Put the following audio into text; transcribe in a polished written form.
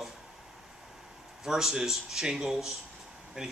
Versus shingles.